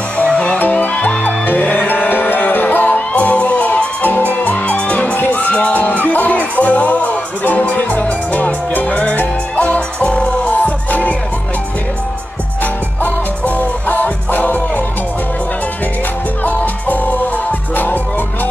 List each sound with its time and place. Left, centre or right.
0.2 s music: left
13.6 s music: left
16.4 s music: left